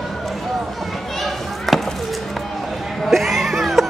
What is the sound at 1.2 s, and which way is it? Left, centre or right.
Chop, centre.